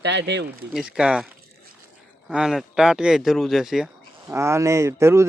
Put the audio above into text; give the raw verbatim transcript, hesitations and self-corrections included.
ટાઢે ઉડી. ઇસકા આને ટાટિયા ધરવું જશે, આને ધરવું.